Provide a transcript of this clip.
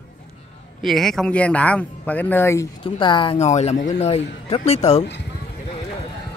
Quý vị thấy không gian đã không? Và cái nơi chúng ta ngồi là một cái nơi rất lý tưởng.